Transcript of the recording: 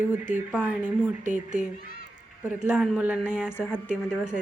होती, पाळणे मोठे ते. परत लहान मुलांना हे असं हत्तीमध्ये बसायचं.